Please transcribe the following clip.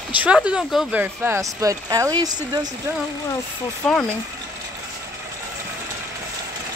The tractor don't go very fast, but at least it does the job well for farming.